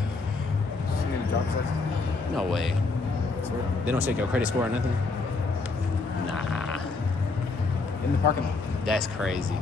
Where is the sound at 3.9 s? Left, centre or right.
Centre.